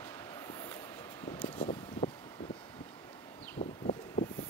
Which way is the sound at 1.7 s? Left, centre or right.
Left.